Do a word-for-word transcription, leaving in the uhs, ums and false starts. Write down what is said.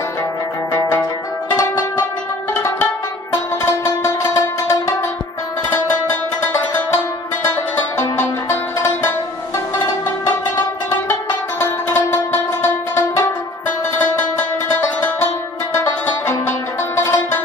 (no speech)